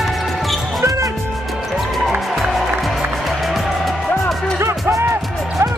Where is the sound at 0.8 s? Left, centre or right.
Right.